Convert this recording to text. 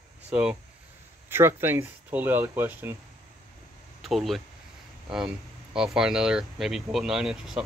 So truck thing's totally out of the question. Totally. I'll find another, maybe go 9-inch or something.